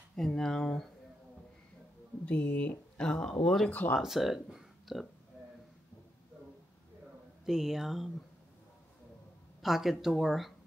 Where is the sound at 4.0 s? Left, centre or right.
Centre.